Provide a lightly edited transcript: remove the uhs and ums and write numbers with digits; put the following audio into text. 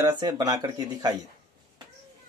तरह से बना करके दिखाइए।